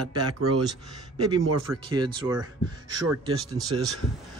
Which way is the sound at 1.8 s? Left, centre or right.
Centre.